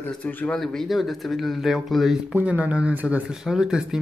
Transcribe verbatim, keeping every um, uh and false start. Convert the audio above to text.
Da ste uživali u videu i da ste vidjeli da je oklada ispunjena, nadam se da se slažete s tim.